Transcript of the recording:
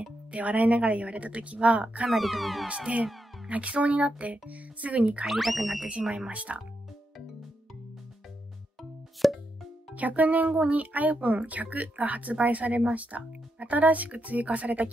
って笑いながら言われた時はかなり動揺して、泣きそうになってすぐに帰りたくなってしまいました。100年後に iPhone100 が発売されました。新しく追加された。